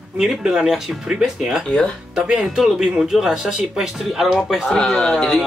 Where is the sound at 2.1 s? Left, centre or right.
Centre.